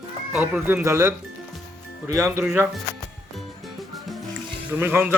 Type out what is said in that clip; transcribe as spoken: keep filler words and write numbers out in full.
अप्रतिम झालेत. रियान, तृषा, तुम्ही खाऊन.